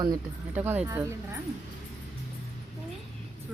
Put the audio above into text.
ಒಂದಿಟ್ಟು ಎಷ್ಟಕ್ಕೊಂದೈತು.